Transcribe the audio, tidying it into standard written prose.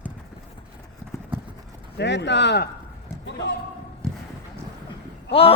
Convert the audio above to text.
됐다.